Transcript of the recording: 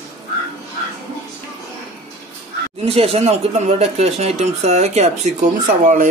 ഇതിനുശേഷം നമുക്ക് നമ്മുടെ ഡെക്കറേഷൻ ഐറ്റംസായ ക്യാപ്സിക്കവും സവാളയും.